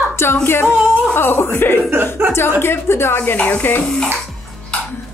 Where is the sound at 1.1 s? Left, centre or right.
Left.